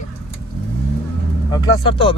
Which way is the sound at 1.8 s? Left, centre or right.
Centre.